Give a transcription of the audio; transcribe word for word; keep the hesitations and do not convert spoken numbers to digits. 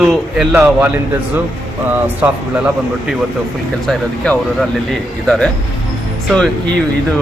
ಎಲ್ಲ ವಾಲಂಟಿಯರ್ಸು, ಸ್ಟಾಫ್ಗಳೆಲ್ಲ ಬಂದ್ಬಿಟ್ಟು ಇವತ್ತು ಫುಲ್ ಕೆಲಸ ಇರೋದಕ್ಕೆ ಅವರವರು ಅಲ್ಲಲ್ಲಿ ಇದ್ದಾರೆ. ಸೊ ಈ ಇದು.